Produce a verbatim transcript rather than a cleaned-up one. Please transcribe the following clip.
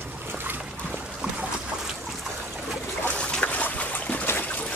(no speech)